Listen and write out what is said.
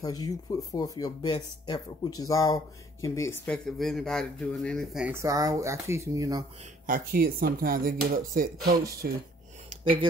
Because you put forth your best effort, which is all can be expected of anybody doing anything. So I teach them, you know, how kids sometimes they get upset, coach too. They get